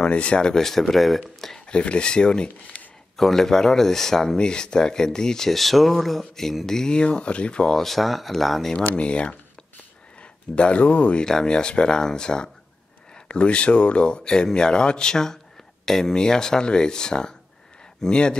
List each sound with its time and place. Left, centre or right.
0.0 s speech: left
0.5 s speech: centre
1.7 s speech: left
3.2 s speech: centre; by 7.7 s left
7.7 s speech: centre
8.9 s speech: left
10.5 s speech: left
11.1 s speech: centre
13.3 s speech: left